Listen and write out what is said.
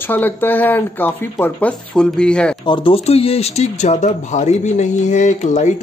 अच्छा लगता है एंड काफी पर्पसफुल भी है। और दोस्तों ये स्टिक ज्यादा भारी भी नहीं है, एक लाइट